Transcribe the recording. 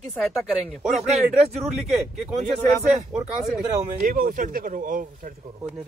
की सहायता करेंगे। और अपना एड्रेस जरूर लिखे कि कौन से शहर से और कहाँ से। एक बार उस साइड से करो और उस साइड से करो।